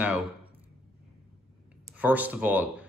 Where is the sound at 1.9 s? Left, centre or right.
Centre.